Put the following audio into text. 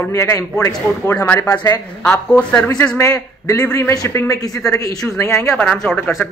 नहीं आएगा। Import export code हमारे पास है। आपको सर्विसेज में, डिलीवरी में, शिपिंग में किसी तरह के इश्यूज नहीं आएंगे, आप आराम से ऑर्डर कर सकते।